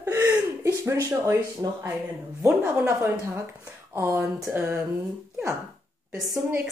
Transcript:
Ich wünsche euch noch einen wundervollen Tag und ja, bis zum nächsten Mal.